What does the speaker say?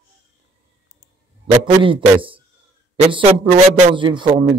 La politesse. Elle s'emploie dans une formule.